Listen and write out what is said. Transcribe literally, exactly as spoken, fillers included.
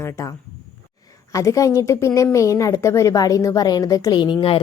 കേട്ടോ. അത് കഴിഞ്ഞിട്ട് പിന്നെ മെയിൻ അടുത്ത പരിപാടി എന്ന് പറയുന്നത് ക്ലീനിങ് ആയിരുന്നു.